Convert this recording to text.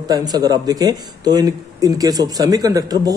Times अगर आप देखें तो in case of semiconductor बहुत।